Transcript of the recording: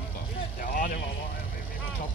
Ja, det var vi var.